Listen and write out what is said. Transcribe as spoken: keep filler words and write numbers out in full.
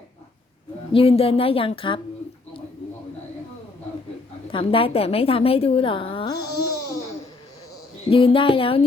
ยืนเดินได้ยังครับ ทำได้แต่ไม่ทำให้ดูเหรอ ยืนได้แล้ว